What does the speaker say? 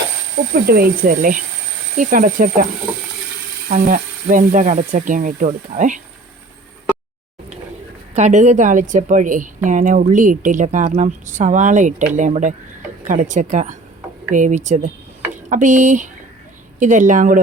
ഉപ്പിട്ട് വേവിച്ചതല്ലേ. ഈ കടച്ചക്ക അങ്ങ് വെന്ത കടച്ചക്ക അങ്ങ് ഇട്ട് കൊടുക്കാവേ. കടുക് താളിച്ചപ്പോഴേ ഞാൻ ഉള്ളി ഇട്ടില്ല, കാരണം സവാള ഇട്ടല്ലേ നമ്മുടെ കടച്ചക്ക വേവിച്ചത്. അപ്പോൾ ഇതെല്ലാം കൂടെ.